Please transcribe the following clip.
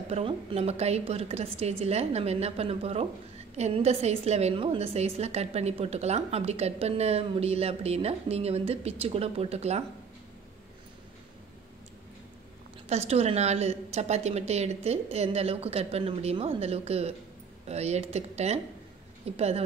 அப்புறம் நம்ம கை பொறுக்கிற ஸ்டேஜில் நம்ம என்ன பண்ண போகிறோம், எந்த சைஸில் வேணுமோ அந்த சைஸில் கட் பண்ணி போட்டுக்கலாம். அப்படி கட் பண்ண முடியல அப்படின்னா நீங்கள் வந்து பிச்சு கூட போட்டுக்கலாம். ஃபஸ்ட்டு ஒரு 4 சப்பாத்தி மட்டும் எடுத்து எந்த அளவுக்கு கட் பண்ண முடியுமோ அந்த அளவுக்கு எடுத்துக்கிட்டேன். இப்போ அதை